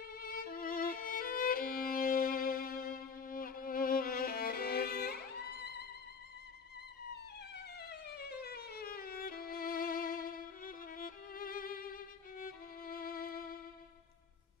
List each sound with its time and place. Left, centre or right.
0.1 s violin: left
7.9 s music: left